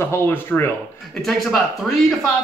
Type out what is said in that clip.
The hole is drilled. It takes about 3 to 5